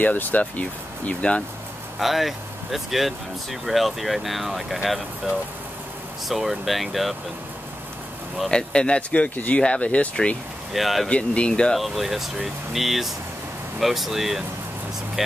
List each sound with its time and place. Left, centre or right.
0.0 s speech: left
2.0 s speech: centre
6.2 s speech: centre
8.5 s speech: centre
10.7 s speech: centre
11.1 s speech: left
11.7 s speech: centre